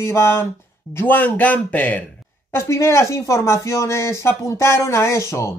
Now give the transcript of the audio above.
Iba Joan Gamper. Las primeras informaciones apuntaron a eso.